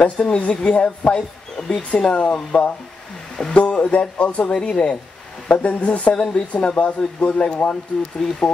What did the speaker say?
Western music, we have 5 beats in a bar, though that also very rare. But then this is 7 beats in a bar, so it goes like 1, 2, 3, 4,